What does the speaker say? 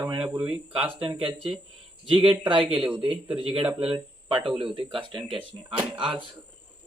महिन्यापूर्वी caste and कॅचचे जिगेट try केले होते, तर जिगेट आपल्याला पाठवले होते कास्ट अँड कॅचने आणि आज.